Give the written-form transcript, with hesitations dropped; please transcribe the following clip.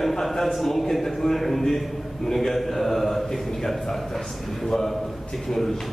Factors ممكن تكون عندي من technical factors اللي هو technology.